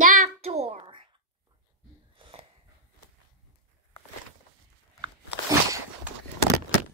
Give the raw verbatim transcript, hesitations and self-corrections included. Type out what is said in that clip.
That door.